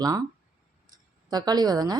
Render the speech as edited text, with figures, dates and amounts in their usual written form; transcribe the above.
தக்காளி வதங்க.